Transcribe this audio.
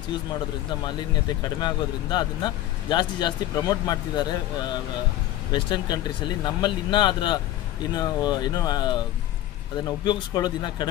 Use ಮಾಡೋದ್ರಿಂದ ಮಾಲಿನ್ಯತೆ ಕಡಿಮೆ ಆಗೋದ್ರಿಂದ ಅದನ್ನು ಜಾಸ್ತಿ ಜಾಸ್ತಿ ಪ್ರಮೋಟ್ ಮಾಡ್ತಿದ್ದಾರೆ ವೆಸ್ಟರ್ನ್ ಕಂಟ್ರೀಸಲ್ಲಿ. ನಮ್ಮಲ್ಲಿ ಇನ್ನೂ ಅದರ ಇನ್ನು ಅದನ್ನು ಉಪಯೋಗಿಸ್ಕೊಳ್ಳೋದು ಇನ್ನೂ ಕಡಿಮೆ.